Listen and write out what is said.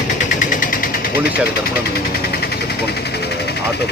Police శాఖ తరఫున మేము చెప్పుకుంటూ ఆటో.